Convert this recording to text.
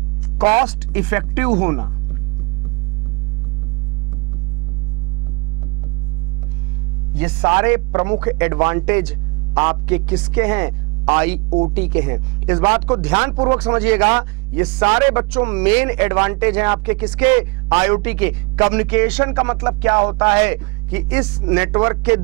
Cost effective होना, ये सारे प्रमुख एडवांटेज आपके किसके हैं? आईओटी के हैं। इस बात को ध्यानपूर्वक समझिएगा, ये सारे बच्चों मेन एडवांटेज हैं आपके किसके? आईओटी के। कम्युनिकेशन का मतलब क्या होता है कि इस नेटवर्क के